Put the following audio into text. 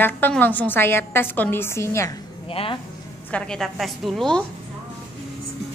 Datang langsung saya tes kondisinya ya. Sekarang kita tes dulu.